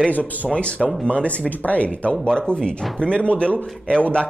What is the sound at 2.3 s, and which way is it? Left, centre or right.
Speech, left.